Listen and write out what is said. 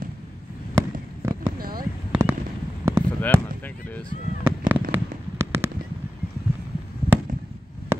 Is that the finale? For them, I think it is.